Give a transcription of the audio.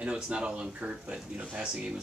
I know it's not all on Kurt, but passing game was